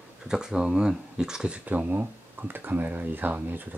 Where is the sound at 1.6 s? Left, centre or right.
Right.